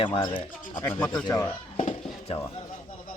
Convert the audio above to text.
আমার আপনাদের কাছে একমাত্র চাওয়া। চাওয়া।